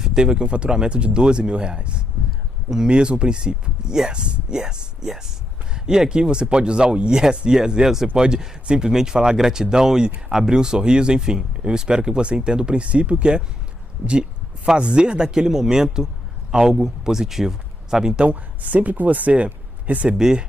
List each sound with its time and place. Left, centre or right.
0.0 s speech: centre
18.2 s speech: right
20.2 s speech: centre